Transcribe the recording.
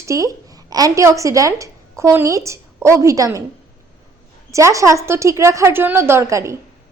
Antioxidant, খনিজ ও vitamin, যা স্বাস্থ্য ঠিক রাখার জন্য দরকারি।